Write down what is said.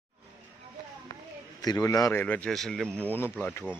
Thiruvalla railway സ്റ്റേഷനിൽ 3 platform.